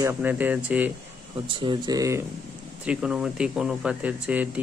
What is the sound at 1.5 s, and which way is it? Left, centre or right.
Speech, centre.